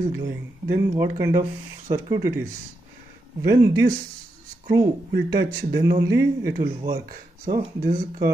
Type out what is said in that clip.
Is glowing. Then what kind of circuit it is? When this screw will touch, then only it will work. So this is called.